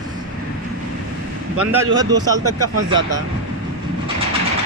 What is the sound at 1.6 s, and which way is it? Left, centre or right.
Speech, centre.